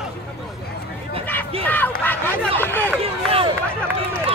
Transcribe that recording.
Right up the middle. Right up the middle.